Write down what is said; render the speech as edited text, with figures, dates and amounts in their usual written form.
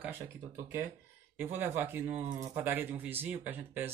Caixa aqui, doutor quer. Eu vou levar aqui na padaria de um vizinho pra gente pesar.